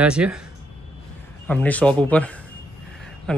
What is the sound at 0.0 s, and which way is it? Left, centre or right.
Speech, centre.